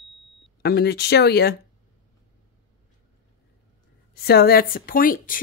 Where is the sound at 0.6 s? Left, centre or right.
Left.